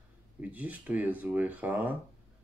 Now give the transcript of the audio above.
Widzisz, tu jest łycha.